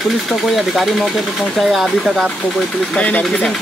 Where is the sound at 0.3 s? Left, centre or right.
Centre.